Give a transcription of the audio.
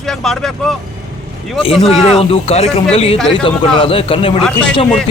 ಮಾಡಬೇಕು. ಇನ್ನು ಇದೇ ಒಂದು ಕಾರ್ಯಕ್ರಮದಲ್ಲಿ ದಲಿತ ಮುಖಂಡರಾದ ಕನ್ನಮೇಡಿ ಕೃಷ್ಣಮೂರ್ತಿ.